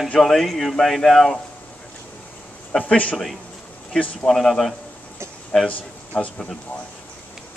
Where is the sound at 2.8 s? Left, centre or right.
Left.